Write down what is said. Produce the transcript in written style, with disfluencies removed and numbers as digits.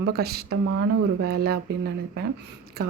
கஷ்டமான ஒரு வேலை அப்படின்னு நினைப்பேன்.